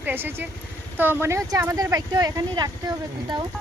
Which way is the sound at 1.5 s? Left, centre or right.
Right.